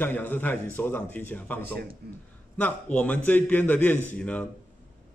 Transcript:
像杨氏太极，手掌提起来放松。那我们这边的练习呢？